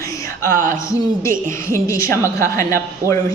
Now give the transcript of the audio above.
Hindi siya maghahanap or